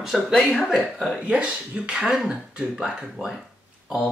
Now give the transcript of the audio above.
So there you have it. Yes, you can do black and white on